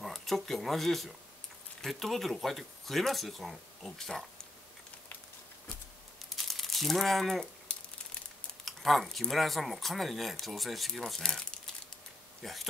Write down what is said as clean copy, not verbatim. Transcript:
直径同じですよ。ペットボトルをこうやって食えます？この大きさ。木村屋のパン、木村屋さんもかなりね挑戦してきますね。いや、一